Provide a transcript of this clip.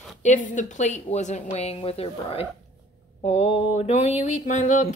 If the plate wasn't weighing with her, Bri. Oh, don't you eat my little